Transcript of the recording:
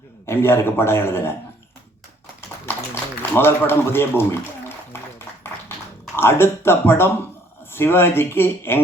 எம்ஜிஆருக்கு படம் எழுதினேன். முதல் படம் புதிய பூமி. அடுத்த படம் சிவாஜிக்கு.